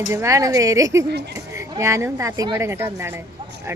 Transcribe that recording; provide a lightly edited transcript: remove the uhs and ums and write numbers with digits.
നജ്മാണ് പേര്. ഞാനും താത്തയും കൂടെ ഇങ്ങോട്ട് വന്നാണ്.